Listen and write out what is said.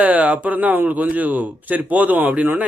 அப்புறம் தான் அவங்களுக்கு கொஞ்சம் சரி போதும் அப்படின்னோடனே.